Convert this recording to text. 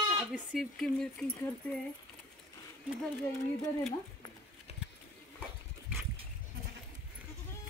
अभी सीप की मिल्किंग करते हैं। इधर गई, इधर है ना।